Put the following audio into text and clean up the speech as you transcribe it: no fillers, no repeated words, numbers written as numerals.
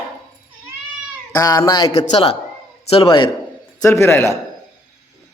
हा, नाही ऐकत. चला, चल बाहेर, चल फिरायला.